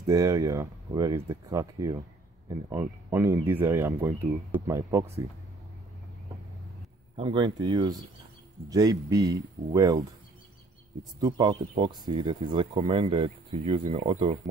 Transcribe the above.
The area where is the crack here, and only in this area I'm going to put my epoxy. I'm going to use JB Weld. It's two-part epoxy that is recommended to use in auto.